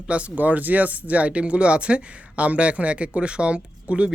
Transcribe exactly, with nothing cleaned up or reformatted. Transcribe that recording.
Plus gorgeous যে আইটেমগুলো আছে, আমরা এখন এক এক করে সবগুলো।